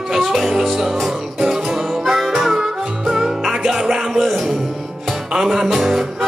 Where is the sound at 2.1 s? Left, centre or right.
Centre.